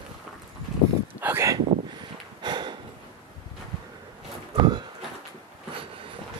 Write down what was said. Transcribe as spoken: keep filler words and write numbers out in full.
Okay.